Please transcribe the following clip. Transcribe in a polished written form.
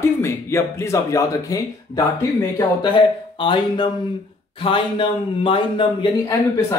में, या प्लीज आप याद रखें, डाटिव में क्या होता है, आइनम, खाइनम, माइनम, यानी एम पे।